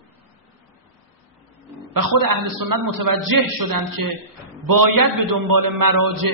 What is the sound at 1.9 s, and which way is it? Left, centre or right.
Speech, right.